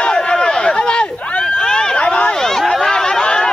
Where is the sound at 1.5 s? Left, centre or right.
Centre.